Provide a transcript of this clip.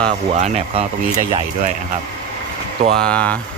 หัวแหนบเขาตรงนี้จะใหญ่ด้วยนะครับ ตัว